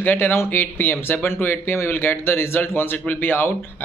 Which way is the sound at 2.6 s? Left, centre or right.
Left.